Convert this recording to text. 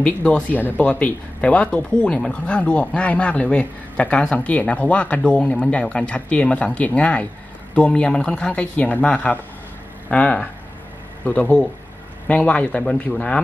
Big Dosia เลยปกติ แต่ว่าตัวผู้เนี่ยมันค่อนข้างดูออกง่ายมากเลยเว้ยจากการสังเกตนะเพราะว่ากระโดงเนี่ยมันใหญ่กว่ากันชัดเจนมันสังเกตง่าย ตัวเมียมันค่อนข้างใกล้เคียงกันมากครับ ดูตัวผู้ แม่งว่ายอยู่แต่บนผิวน้